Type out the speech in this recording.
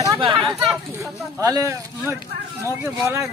ହଲେ ମୋକେ ବୋଲା।